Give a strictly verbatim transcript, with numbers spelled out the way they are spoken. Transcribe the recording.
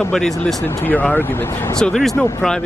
Somebody's listening to your argument. So there is no privacy.